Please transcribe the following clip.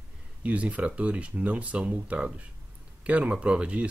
E os infratores não são multados. Quer uma prova disso?